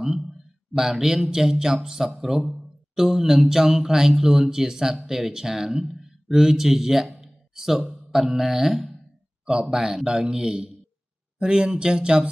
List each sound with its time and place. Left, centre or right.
0.0 s a sound: centre
0.7 s a man's voice: centre
7.9 s music: centre
9.5 s a man's voice: centre